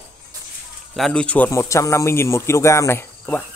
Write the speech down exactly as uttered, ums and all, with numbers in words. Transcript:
Lan đuôi chuột một trăm năm mươi nghìn một ki lô gam này các bạn.